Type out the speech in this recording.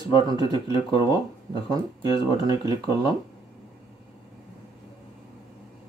বাটনটিতে click করব। দেখুন, yes বাটনে ক্লিক করলাম।